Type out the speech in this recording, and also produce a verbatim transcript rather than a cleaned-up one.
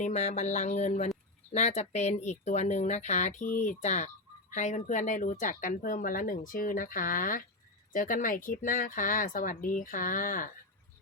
มาบัลลังก์เงินวันน่าจะเป็นอีกตัวหนึ่งนะคะที่จะให้เพื่อนๆได้รู้จักกันเพิ่มวันละหนึ่งชื่อนะคะ เจอกันใหม่คลิปหน้าค่ะ สวัสดีค่ะ